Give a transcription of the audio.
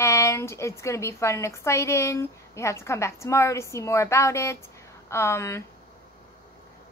And it's going to be fun and exciting. You have to come back tomorrow to see more about it.